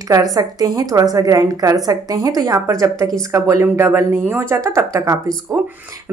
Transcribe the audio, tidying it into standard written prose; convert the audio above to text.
कर सकते हैं, थोड़ा सा ग्राइंड कर सकते हैं। तो यहाँ पर जब तक इसका वॉल्यूम डबल नहीं हो जाता तब तक आप इसको